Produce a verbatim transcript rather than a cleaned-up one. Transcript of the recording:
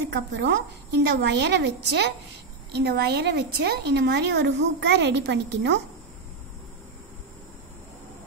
அதுக்கப்புறம் இந்த ஒயரை வச்சு இந்த ஒயரை வச்சு இந்த மாதிரி ஒரு ஹூக்கை ரெடி பண்ணிக்கணும்.